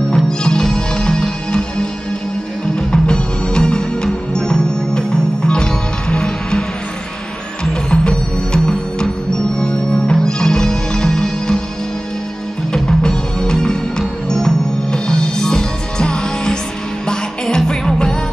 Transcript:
Sensitized by every word.